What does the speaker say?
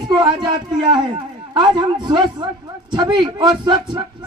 को आजाद किया है। आज हम स्वच्छ छवि और स्वच्छ।